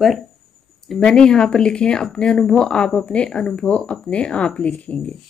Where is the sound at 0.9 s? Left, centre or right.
Centre.